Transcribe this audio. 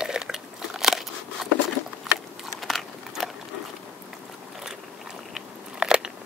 (no speech)